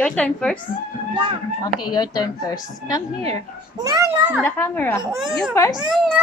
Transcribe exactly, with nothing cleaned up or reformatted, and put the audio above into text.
Your turn first? Yeah. Okay, your turn first. Come here. No, no. In the camera. You first? No.